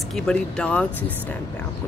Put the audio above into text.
इसकी बड़ी डार्क सी स्टैम्प है, आपको।